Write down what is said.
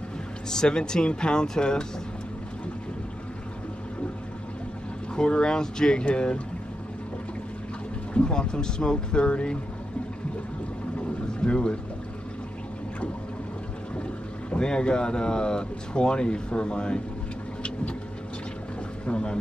17-pound test, quarter ounce jig head, Quantum Smoke 30. Let's do it. I think I got 20 for my.